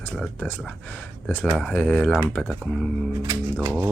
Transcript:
Tesla lampę taką do